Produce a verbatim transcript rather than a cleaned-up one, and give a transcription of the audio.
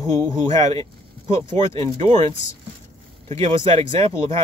Who, who have put forth endurance to give us that example of how.